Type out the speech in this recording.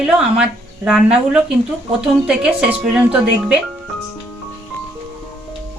আমার রান্নাগুলো কিন্তু প্রথম থেকে শেষ পর্যন্ত দেখবেন।